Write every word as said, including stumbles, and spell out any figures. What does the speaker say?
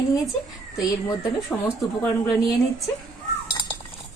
নিয়েছি। তো এর মধ্যে আমি সমস্ত উপকরণগুলো নিয়ে নিচ্ছি।